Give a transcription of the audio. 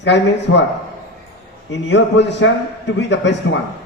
Sky means what? In your position to be the best one.